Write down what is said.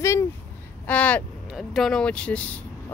Don't know which this.